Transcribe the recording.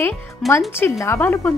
మంచి లాభాలు పొందుతారు.